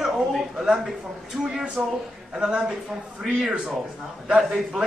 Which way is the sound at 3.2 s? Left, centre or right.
Centre.